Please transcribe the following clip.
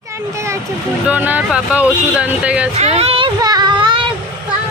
Donor পাপা ওষুধ আনতে গেছে।